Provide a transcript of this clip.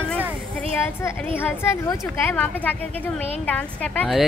Rehearsal हो चुका है, वहाँ पे जाकर के जो main dance step है। अरे।